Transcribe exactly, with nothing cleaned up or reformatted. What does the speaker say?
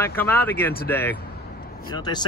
Might come out again today. You know what they say?